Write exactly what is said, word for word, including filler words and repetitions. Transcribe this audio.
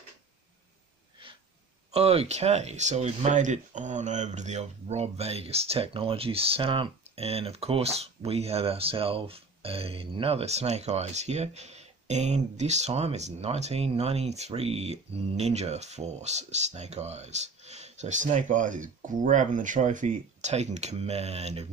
Okay, so we've made it on over to the old Rob Vegas Technology Center, and of course we have ourselves another Snake Eyes here, and this time it's nineteen ninety-three Ninja Force Snake Eyes. So Snake Eyes is grabbing the trophy, taking command of